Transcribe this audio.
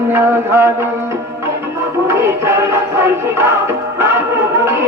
झाली. जन्मभूमी चरण स्पर्शिता, मातृभूमी.